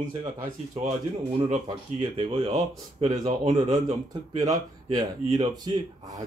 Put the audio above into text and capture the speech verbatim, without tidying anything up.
운세가 다시 좋아지는 운으로 바뀌게 되고요. 그래서 오늘은 좀 특별한 예, 일 없이 아주.